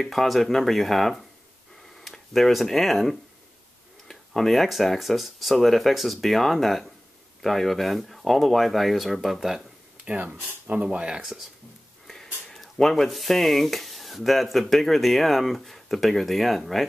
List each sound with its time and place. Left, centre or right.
0.0 s speech: centre
10.0 s speech: right
12.1 s speech: centre